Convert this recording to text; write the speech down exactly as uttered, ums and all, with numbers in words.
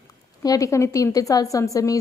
या ठिकाणी तीन ते चार चमचे मी.